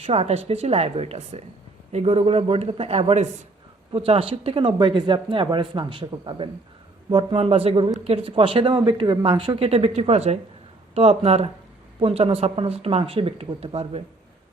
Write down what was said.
128 KG live weight আছে। এই গরুগুলোর বডিতে আপনার অ্যাভারেজ 85 থেকে 90 কেজি আপনি অ্যাভারেজ মাংস পাবেন। বর্তমান বাজারে গরু কেটে কষাই দামও বিক্রি, মাংস কেটে বিক্রি করা যায়, তো আপনার 55-56 হাজার মাংসই বিক্রি করতে পারবে।